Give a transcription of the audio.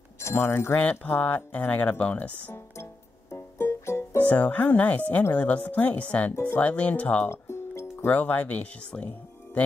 Modern granite pot, and I got a bonus. So, how nice. Anne really loves the plant you sent. It's lively and tall. Grow vivaciously.